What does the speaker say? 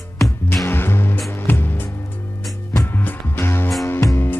(no speech)